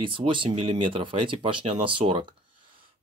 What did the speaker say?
38 миллиметров, а эти поршня на 40.